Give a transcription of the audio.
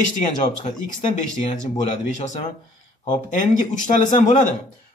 5 degan javob chiqadi. X dan 5 degan natija bo'ladi. 5 olsam ham. Xo'p, n ga 3 tanlasam bo'ladimi?